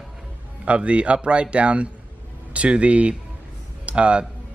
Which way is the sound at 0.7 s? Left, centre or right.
Right.